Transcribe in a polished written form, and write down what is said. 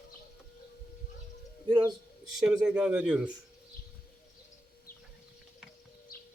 Biraz şişemize ilave ediyoruz.